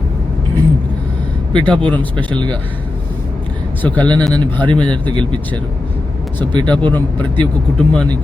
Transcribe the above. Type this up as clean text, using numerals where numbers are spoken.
పిఠాపురం స్పెషల్గా సో కళ్యాణ్ అన్నని భారీ మెజారిటీతో గెలిపించారు. సో పిఠాపురం ప్రతి ఒక్క కుటుంబానికి.